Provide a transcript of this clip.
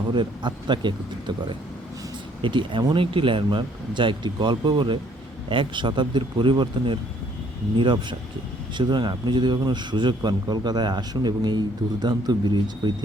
শহরের আত্মাকে একত্রিত করে। এটি এমন একটি ল্যান্ডমার্ক যা একটি গল্প বলে এক শতাব্দীর পরিবর্তনের নীরব সাক্ষী। সুতরাং আপনি যদি কখনো সুযোগ পান, কলকাতায় আসুন এবং এই দুর্দান্ত ব্রিজ।